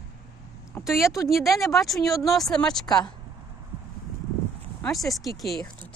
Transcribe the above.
То я тут ніде не бачу ні одного слимачка. Бачите, скільки їх тут.